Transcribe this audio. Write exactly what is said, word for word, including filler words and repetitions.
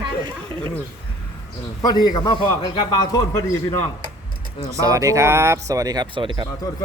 เออเออพอดีกับมาพอกันกับบ่าวโทนพอดีพี่น้องเออ สวัสดีครับ สวัสดีครับ สวัสดีครับ บ่าวโทน